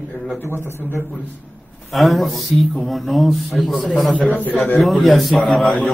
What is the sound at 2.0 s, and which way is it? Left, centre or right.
A man's voice, centre.